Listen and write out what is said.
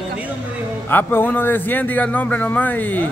Ah, pues uno de 100, diga el nombre nomás y...